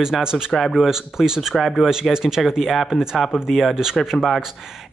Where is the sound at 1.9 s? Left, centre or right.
Centre.